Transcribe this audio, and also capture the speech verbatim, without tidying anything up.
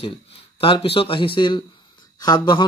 তাৰপিছত আহিছিল সাতবাহন।